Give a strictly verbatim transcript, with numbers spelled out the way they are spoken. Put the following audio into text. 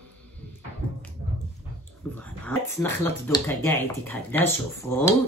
Voilà، نخلط دوكا كاع يديك هكذا، شوفوا.